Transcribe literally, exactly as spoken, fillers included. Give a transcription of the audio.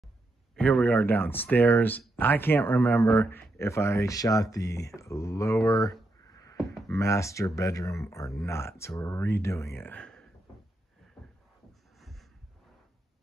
Here we are downstairs. I can't remember if I shot the lower master bedroom or not, so we're redoing it.